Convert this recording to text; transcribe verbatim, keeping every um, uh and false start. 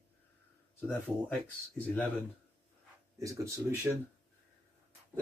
So therefore x is eleven is a good solution.